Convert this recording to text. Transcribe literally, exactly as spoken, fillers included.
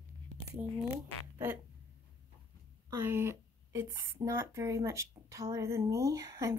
See me? But I, it's not very much taller than me. I'm